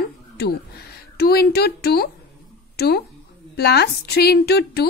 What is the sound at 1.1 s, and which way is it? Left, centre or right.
Speech, left.